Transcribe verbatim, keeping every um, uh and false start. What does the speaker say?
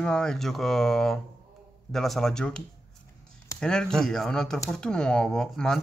Il gioco della sala giochi. Energia, un altro Fortunuovo.